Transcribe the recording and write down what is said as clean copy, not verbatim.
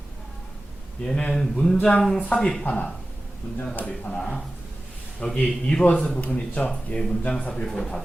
얘는 문장 삽입 하나, 문장 삽입 하나. 여기 it was 부분 있죠? 얘 문장 삽입으로.